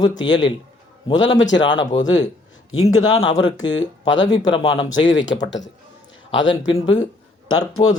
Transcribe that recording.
27இல் முதலமைச்சர் ஆனபோது இங்குதான் அவருக்கு பதவி பிரமாணம் செய்து வைக்கப்பட்டது. அதன் பின்பு தற்போது.